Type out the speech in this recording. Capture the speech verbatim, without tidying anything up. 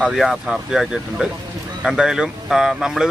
അത് യാഥാർത്ഥ്യമാക്കിയിട്ടുണ്ട്. എന്തായാലും നമ്മൾ.